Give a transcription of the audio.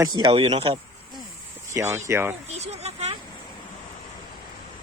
มันเขียวอยู่เนาะครับ เขียวเขียว ปลูกกี่ชุดละคะ?